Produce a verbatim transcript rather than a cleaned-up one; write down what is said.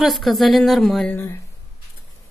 Рассказали нормально.